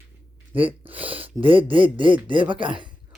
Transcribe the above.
네, 네, 네, 네, 네 밖에 안.